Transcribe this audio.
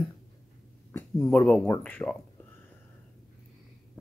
What about workshop?